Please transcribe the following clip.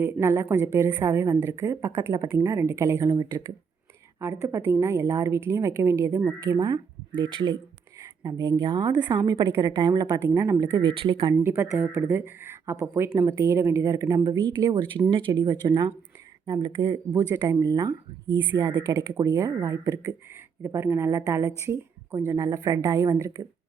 நல்லா கொஞ்சம் பெருசாகவே வந்திருக்கு. பக்கத்தில் பார்த்திங்கன்னா 2 கிளைகளும் விட்டுருக்கு. அடுத்து பார்த்திங்கன்னா எல்லார் வீட்லேயும் வைக்க வேண்டியது முக்கியமாக வெற்றிலை. நம்ம எங்கேயாவது சாமி படைக்கிற டைமில் பார்த்திங்கன்னா நம்மளுக்கு வெற்றிலை கண்டிப்பாக தேவைப்படுது. அப்போ போயிட்டு நம்ம தேட வேண்டியதாக இருக்குது. நம்ம வீட்டிலே ஒரு சின்ன செடி வச்சோன்னா நம்மளுக்கு பூஜை டைம்லலாம் ஈஸியாக அது கிடைக்கக்கூடிய வாய்ப்பு இருக்குது. இது பாருங்கள், நல்லா தழைச்சி கொஞ்சம் நல்லா ஃப்ரெட்டாகி வந்திருக்கு.